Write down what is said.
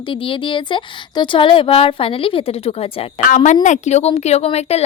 দিয়ে দিয়েছে। তো চলো এবার ফাইনালি ভেতরে ঢোকা যাক। আমার না কীরকম কীরকম একটা।